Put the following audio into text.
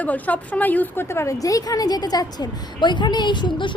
সব সময় ইউজ করতে পারবেন, যেইখানে যেতে চাচ্ছেন ওইখানে এই সুন্দর।